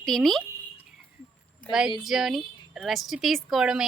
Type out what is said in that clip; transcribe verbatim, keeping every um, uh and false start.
తిని బజ్జోని రెస్ట్ తీసుకోవడమే.